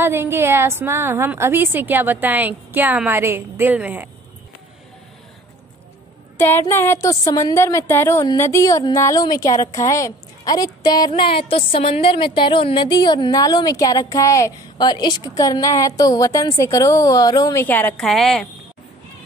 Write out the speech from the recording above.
देंगे ऐ आसमां, हम अभी से क्या बताएं क्या हमारे दिल में है। तैरना है तो समंदर में तैरो, नदी और नालों में क्या रखा है। अरे तैरना है तो समंदर में तैरो, नदी और नालों में क्या रखा है। और इश्क करना है तो वतन से करो, औरों में क्या रखा है।